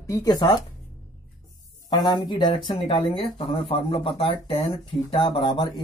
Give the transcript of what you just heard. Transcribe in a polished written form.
P के साथ परिणामी की डायरेक्शन निकालेंगे तो हमें फार्मूला पता है tan theta बराबर।